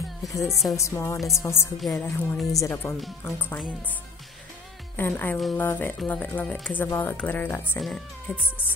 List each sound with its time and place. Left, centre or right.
0.5 s a woman's voice: centre
0.7 s a woman's voice: centre
2.5 s speech: centre
4.9 s speech: centre